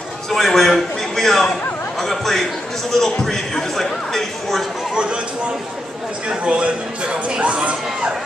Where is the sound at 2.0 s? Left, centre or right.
Centre.